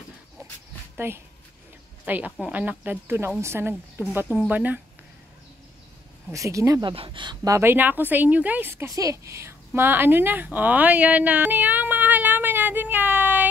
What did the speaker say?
Tay. Tay akong anak dadto na unsa nagtumba-tumba na. O, sige na, babay na ako sa inyo guys kasi maano na. Oh, yan na. Ano yung mga halaman natin guys.